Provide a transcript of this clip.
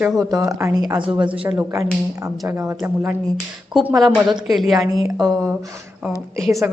होतं आणि आजूबाजूच्या लोकांनी, आमच्या गावातल्या मुलांनी खूप मला मदत केली आणि हे सगळं.